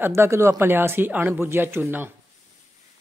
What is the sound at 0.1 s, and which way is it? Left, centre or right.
Speech, right.